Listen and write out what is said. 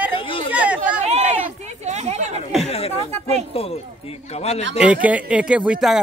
Es que fuiste a